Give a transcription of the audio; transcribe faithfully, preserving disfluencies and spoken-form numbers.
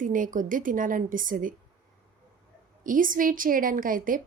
తినే కొద్దీ తినాలనిపిస్తుంది. ఈ స్వీట్ చేయడానికైతే.